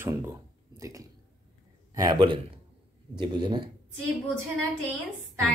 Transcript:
শুনবো দেখি। হ্যাঁ বলেন, যে বুঝে না, যে বোঝে না টেন্স তার।